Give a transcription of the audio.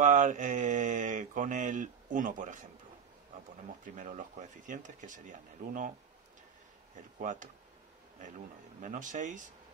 Con el 1, por ejemplo. Ponemos primero los coeficientes, que serían el 1, el 4, el 1 y el menos 6.